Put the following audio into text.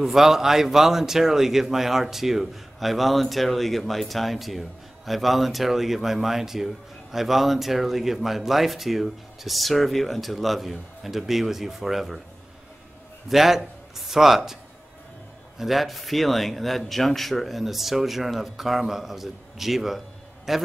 I voluntarily give my heart to you. I voluntarily give my time to you. I voluntarily give my mind to you. I voluntarily give my life to you to serve you and to love you and to be with you forever. That thought and that feeling and that juncture in the sojourn of karma of the jiva,